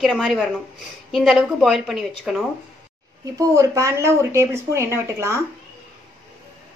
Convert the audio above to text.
மாதிரி வரணும். இந்த அளவுக்கு பாயில் பண்ணி வச்சுக்கணும். இப்போது ஒரு பேனில் ஒரு டேபிள் ஸ்பூன் எண்ணெய் விட்டுக்கலாம்.